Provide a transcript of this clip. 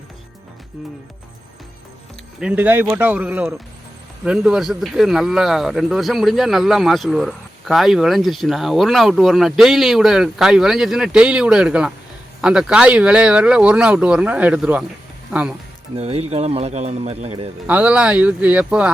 2 காய் போட்டால் 1 கிலோ வரும். 2 வருஷத்துக்கு நல்லா, 2 வருஷம் முடிஞ்சால் நல்லா மாசூல் வரும். காய் விளைஞ்சிருச்சுன்னா ஒரு நாள் விட்டு ஒரு நாள் டெய்லி கூட காய் விளைஞ்சிருச்சுன்னா டெய்லி கூட எடுக்கலாம். அந்த காய் விளைய வரல ஒரு நாள் விட்டு ஒரு நாள் எடுத்துருவாங்க. ஆமாம். இந்த வெயில் காலம் மழை காலம் அந்த மாதிரிலாம் கிடையாது. அதெல்லாம் இதுக்கு எப்போ.